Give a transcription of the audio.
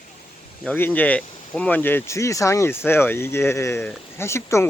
여기 이제 보면 이제 주의사항이 있어요. 이게 해식동.